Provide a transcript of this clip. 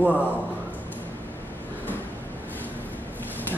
Whoa.